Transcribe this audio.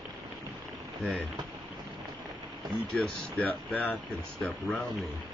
Hey, you just step back and step around me.